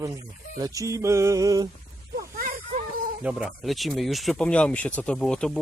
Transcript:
Lecimy! Dobra, lecimy. Już przypomniało mi się, co to było. To było.